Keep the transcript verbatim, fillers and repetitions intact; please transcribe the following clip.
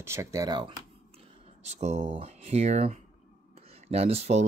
Check that out. Let's go here. Now in this photo,